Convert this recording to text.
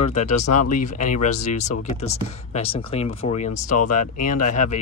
That does not leave any residue, so we'll get this nice and clean before we install that. And I have a